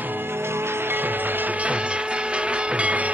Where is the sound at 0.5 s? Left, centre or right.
Right.